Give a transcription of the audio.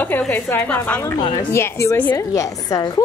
Okay, so I have follow me. Yes. You right here? Yes. So.